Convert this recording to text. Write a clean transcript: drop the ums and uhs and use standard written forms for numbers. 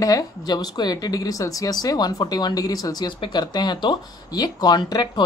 है, जब उसको 80 डिग्री सेल्सियस से 141 डिग्री सेल्सियस पे करते हैं तो ये कॉन्ट्रैक्ट हो।